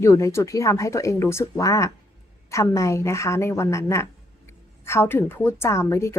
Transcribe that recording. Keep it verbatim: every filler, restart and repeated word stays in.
อยู่ในจุดที่ทำให้ตัวเองรู้สึกว่า ทำไมนะคะ ในวันนั้นน่ะ เขาถึงพูดจาไม่ดีกับ